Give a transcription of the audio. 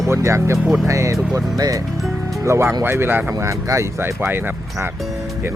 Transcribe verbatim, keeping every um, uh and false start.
คนอยากจะพูดให้ทุกคนได้ ระวังไว้เวลาทำงานใกล้สายไฟนะครับ หากเห็น